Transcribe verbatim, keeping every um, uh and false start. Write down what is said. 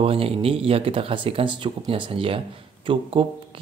Bawahnya ini ya kita kasihkan secukupnya saja, cukup.